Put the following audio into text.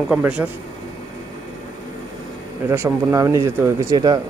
Compressor, এটা সম্পূর্ণ আমি নিজে তৈরি করেছি। এটা।